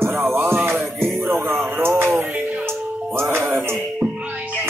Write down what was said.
Mira, vale, Kiro, cabrón. Bueno.